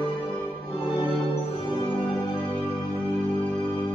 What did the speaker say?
(no speech)